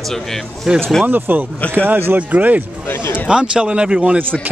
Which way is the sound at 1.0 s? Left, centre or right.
Right.